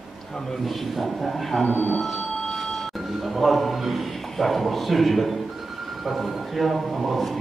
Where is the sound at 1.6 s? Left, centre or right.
Left.